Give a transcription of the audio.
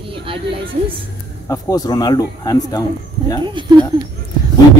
He idolizes? Of course, Ronaldo, hands down. Yeah. We